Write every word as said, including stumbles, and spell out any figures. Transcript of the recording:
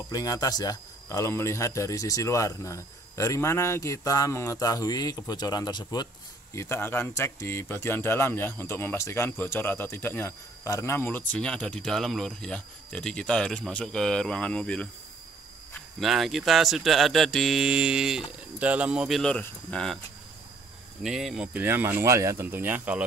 Kopling atas ya, kalau melihat dari sisi luar. Nah, dari mana kita mengetahui kebocoran tersebut? Kita akan cek di bagian dalam ya, untuk memastikan bocor atau tidaknya, karena mulut sealnya ada di dalam lur ya. Jadi kita harus masuk ke ruangan mobil. Nah, kita sudah ada di dalam mobil lur. Nah, ini mobilnya manual ya tentunya. Kalau